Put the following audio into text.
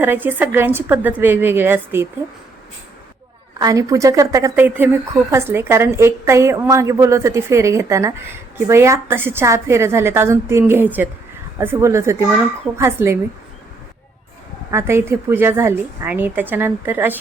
करायची सगळ्यांची पद्धत वेगवेगळी असते इथे. आणि पूजा करता करता इथे मी खूप हसले, कारण एक ताई मागे बोलत होती फेरे घेताना की बाई आत्ताशे 4 फेरे झालेत, अजून 3 घ्यायचेत असं बोलत होती, म्हणून खूप हसले मी. आता इथे पूजा झाली आणि त्याच्यानंतर अशी.